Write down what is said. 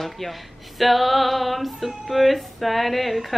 So I'm super excited.